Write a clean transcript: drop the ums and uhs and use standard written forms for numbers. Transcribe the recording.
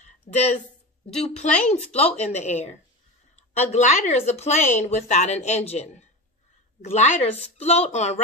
Do planes float in the air? A glider is a plane without an engine. Gliders float on